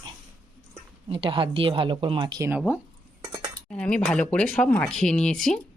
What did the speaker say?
এটা হাত দিয়ে ভালো করে মাখিয়ে নেব। আমি ভালো করে সব মাখিয়ে নিয়েছি।